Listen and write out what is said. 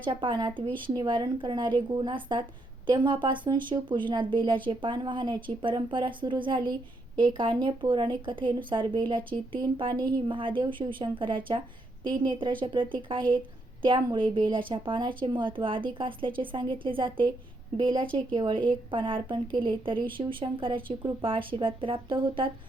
पानात विष निवारण करणारे गुण असतात. तेव्हापासून शिवपूजनात बेलाचे पान वाहण्याची परंपरा सुरू झाली. एका अन्य पौराणिक कथेनुसार बेलाची तीन पाने ही महादेव शिवशंकराच्या तीन नेत्राचे प्रतीक आहेत. त्यामुळे बेलाच्या पानाचे महत्त्व अधिक असल्याचे सांगितले जाते. बेलाचे केवळ एक पान अर्पण केले तरी शिवशंकराची कृपा, आशीर्वाद प्राप्त होतात.